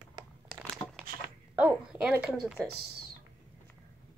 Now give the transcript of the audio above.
Oh, and it comes with this.